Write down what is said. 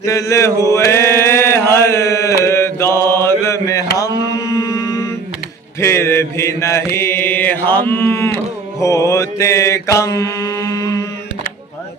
कत्ल हुए हर दौर में हम, फिर भी नहीं हम होते कम।